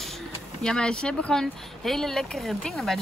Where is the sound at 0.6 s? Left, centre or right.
Centre.